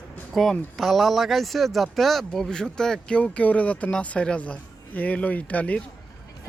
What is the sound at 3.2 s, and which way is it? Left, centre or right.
Speech, left.